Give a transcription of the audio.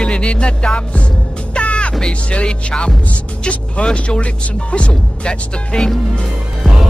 Feeling in the dumps, don't be silly chumps. Just purse your lips and whistle, that's the thing.